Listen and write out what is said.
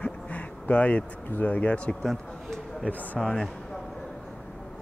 Gayet güzel, gerçekten efsane.